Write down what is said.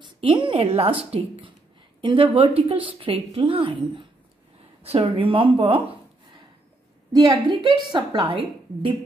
inelastic in the vertical straight line. So remember, the aggregate supply depends